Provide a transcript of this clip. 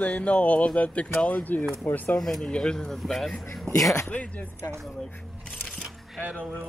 They know all of that technology for so many years in advance. Yeah. They just kind of like had a little.